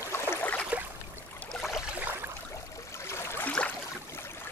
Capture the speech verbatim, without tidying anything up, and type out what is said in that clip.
(no speech)